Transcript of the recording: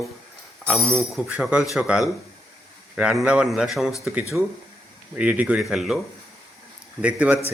আম্মু খুব সকাল সকাল রান্না বান্না সমস্ত কিছু রেডি করে ফেললো, দেখতে পাচ্ছেন।